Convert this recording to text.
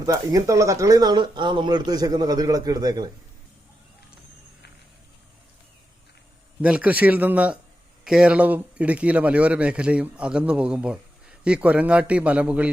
ഇങ്ങനത്തെ ഉള്ള കറ്റകളിൽ നിന്നാണ് ആ നമ്മൾ എടുത്തു വെച്ചേക്കുന്ന കതിരുകളൊക്കെ എടുത്തേക്കണേ. നെൽകൃഷിയിൽ നിന്ന് കേരളവും ഇടുക്കിയിലെ മലയോര മേഖലയും അകന്നു പോകുമ്പോൾ ഈ കൊരങ്ങാട്ടി മലമുകളിൽ